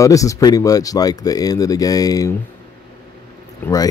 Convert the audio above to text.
So this is pretty much like the end of the game right